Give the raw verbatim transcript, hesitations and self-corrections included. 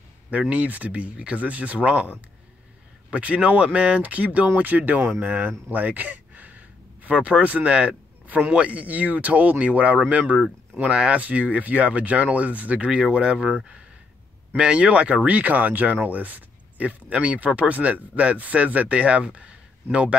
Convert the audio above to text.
There needs to be, because it's just wrong. But you know what, man? Keep doing what you're doing, man. Like, for a person that, from what you told me, what I remembered when I asked you if you have a journalist's degree or whatever, man, you're like a recon journalist. If, I mean, for a person that, that says that they have no